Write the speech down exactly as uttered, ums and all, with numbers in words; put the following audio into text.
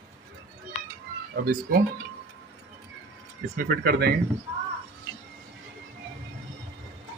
अब इसको इसमें फिट कर देंगे।